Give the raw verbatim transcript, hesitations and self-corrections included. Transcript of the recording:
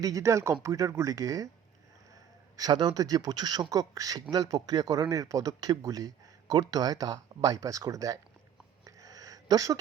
Digital কম্পিউটারগুলিকে সাধারণত যে প্রচুর সংখ্যক সিগন্যাল প্রক্রিয়াকরণের পদক্ষেপগুলি করতে হয় তা বাইপাস করে দেয়। দর্শক।